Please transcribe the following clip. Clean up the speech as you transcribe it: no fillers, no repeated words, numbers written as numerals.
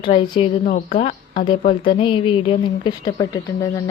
Try ചെയ്ത് നോക്കുക. അതേപോലെ തന്നെ ഈ വീഡിയോ നിങ്ങൾക്ക് ഇഷ്ടപ്പെട്ടിട്ടുണ്ടെന്നുണ്ടെങ്കിൽ.